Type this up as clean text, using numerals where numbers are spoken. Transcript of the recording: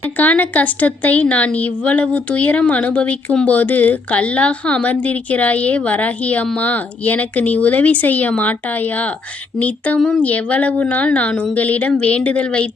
எனக்கான கஷ்டத்தை நான் இவ்வளவு துயரம் அனுபவிக்கும் போது கல்லாக அமர்ந்திருக்கிறாயே வராகி அம்மா, எனக்கு நீ உதவி செய்ய மாட்டாயா? நித்தமும் எவ்வளவு நாள் நான் உங்களிடம் வேண்டுதல் வைத்து.